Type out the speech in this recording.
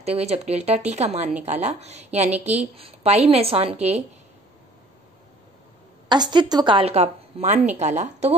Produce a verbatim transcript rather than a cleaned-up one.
हुए जब delta T का मान निकाला, यानी कि पाई मेसॉन के अस्तित्व काल का मान निकाला, तो वो।